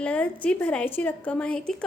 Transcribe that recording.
जी भरायची रक्कम आहे ती.